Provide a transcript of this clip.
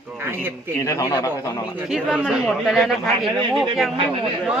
หาเห็ดเก่ง กินได้สองดอกแล้วได้สองดอกแล้ว คิดว่ามันหมดไปแล้วนะคะ เห็ดละโงกยังไม่หมดเนาะ